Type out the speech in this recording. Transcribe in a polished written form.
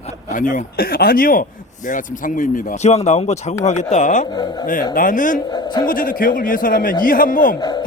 아니요. 아니요. 내일 아침 상무입니다. 기왕 나온 거 자고 가겠다. 네, 나는 선거제도 개혁을 위해서라면 이 한 몸.